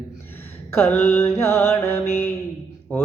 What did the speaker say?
கல்யாணமே.